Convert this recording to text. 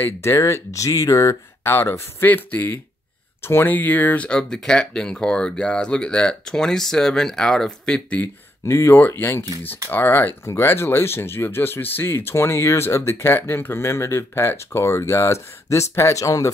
A Derek Jeter out of 50. 20 years of the captain card, guys. Look at that. 27 out of 50. New York Yankees. All right. Congratulations. You have just received 20 years of the captain commemorative patch card, guys. This patch on the